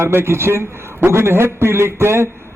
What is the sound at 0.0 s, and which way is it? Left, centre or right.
A man's voice, right.